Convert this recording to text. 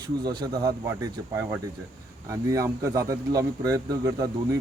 Issues अशेच आहात वाटेचे, पांय वाटेचे, आनी आमकां जाता तितलो आमी प्रयत्न करता दोनूय.